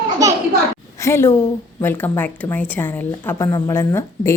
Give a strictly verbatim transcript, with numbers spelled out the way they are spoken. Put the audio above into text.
Hello, welcome back to my channel. അപ്പം നമ്മളിന്ന് day.